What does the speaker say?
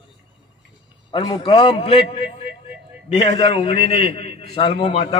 અને હું કમ્પ્લીટ 2019ની સાલમાં માતા.